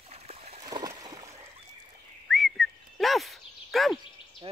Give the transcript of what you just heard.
Lof, kom.